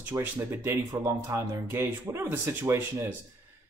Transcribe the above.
Situation, they've been dating for a long time, they're engaged, whatever the situation is.